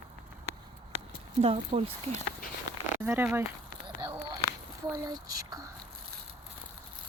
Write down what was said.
Да, польський. Виривай. Полячка.